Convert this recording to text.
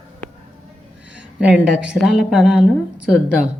రెండు అక్షరాల పదాలు చూద్దాం.